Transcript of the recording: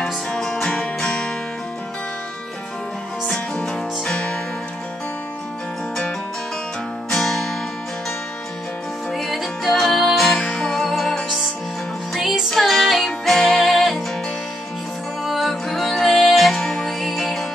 For you, if you ask me to. If we're the dark horse, I'll place my bet. If it were roulette wheel,